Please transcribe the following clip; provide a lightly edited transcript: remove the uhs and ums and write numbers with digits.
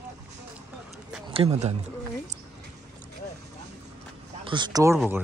केमा त अनि? पुरा स्टोर भएको।